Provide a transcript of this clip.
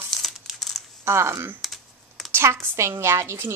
tax thing yet, you can